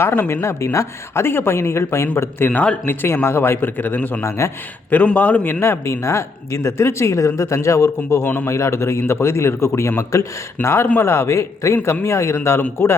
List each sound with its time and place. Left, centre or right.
0.4 s speech: left
1.2 s speech: left
2.5 s a man's voice: left
2.8 s speech: left
4.2 s speech: left
5.0 s a man's voice: left
5.6 s speech: left
8.2 s speech: left
8.4 s speech: left
12.8 s speech: left